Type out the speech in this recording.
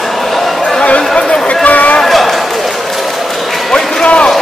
자, 연습한 대로 갈 거야. 머리 들어.